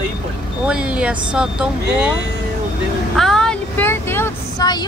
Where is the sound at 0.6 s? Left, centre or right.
Centre.